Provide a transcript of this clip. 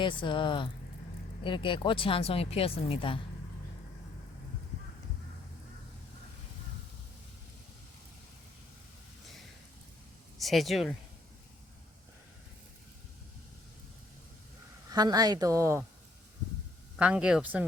그래서 이렇게 꽃이 한 송이 피었습니다. 세 줄. 한 아이도 관계없습니다.